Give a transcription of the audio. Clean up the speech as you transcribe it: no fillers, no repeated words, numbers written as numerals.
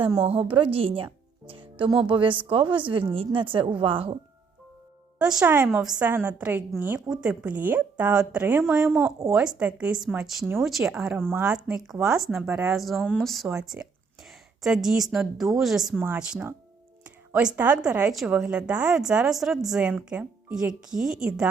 Самого бродіння. Тому обов'язково зверніть на це увагу. Лишаємо все на 3 дні у теплі та отримаємо ось такий смачнючий ароматний квас на березовому соці. Це дійсно дуже смачно. Ось так, до речі, виглядають зараз родзинки, які ідеально.